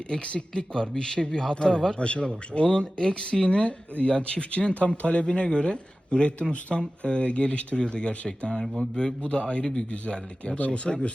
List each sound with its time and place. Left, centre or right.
0.1 s speech: left
2.0 s speech: left